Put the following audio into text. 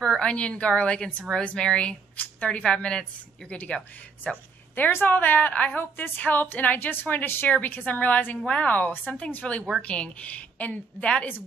Onion, garlic, and some rosemary. 35 minutes, you're good to go. So there's all that. I hope this helped, and I just wanted to share because I'm realizing, wow, something's really working. And that is